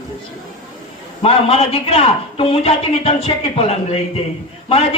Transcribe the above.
મારા દીકરા, તું મુંજાતી ની, તને શેકી પલંગ લઈ દે. મારા.